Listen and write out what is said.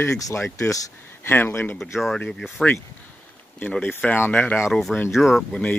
Pigs like this handling the majority of your freight. You know, they found that out over in Europe when they